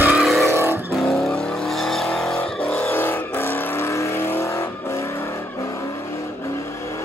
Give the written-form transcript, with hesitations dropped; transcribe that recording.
(no speech)